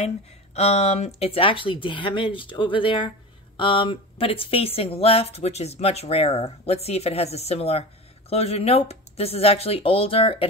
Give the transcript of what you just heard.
It's actually damaged over there, but it's facing left, which is much rarer. Let's see if it has a similar closure. Nope, this is actually older. It